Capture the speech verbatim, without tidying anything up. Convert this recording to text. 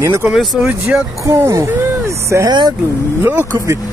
Menino começou o dia como? Cê é louco, filho.